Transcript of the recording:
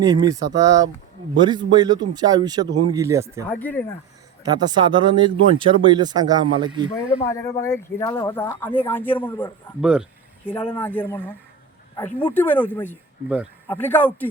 नेहमीच आता बरीच बैल तुमच्या आयुष्यात होऊन गेली असते. हा, गेली ना. तर आता साधारण एक दोन चार बैल सांगा आम्हाला की. बैल माझ्याकडे बघा, एक हिलाल होता आणि एक अंजीर म्हणून बैल होता. हिलाल आणि अंजीर म्हणून अशी मोठी बैल होती माझी. आपली गावठी.